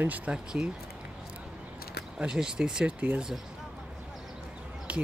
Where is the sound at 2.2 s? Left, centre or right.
Centre.